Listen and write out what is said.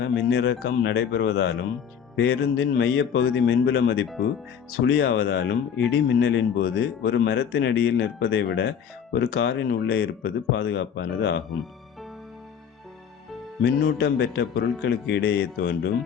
மின்னிறக்கம் நடைபெறுவதாலும் பேருந்தின் மையப்பகுதி மின்புல மதிப்பு சுழியாவதாலும் இடி மின்னலின் போது ஒரு மரத்தின் அடியில் நிற்பதை விட ஒரு காரின் உள்ளே இருப்பது பாதுகாப்பானது ஆகும். மின்னூட்டம் பெற்ற பொருட்களுக்கு இடையே தோன்றும்.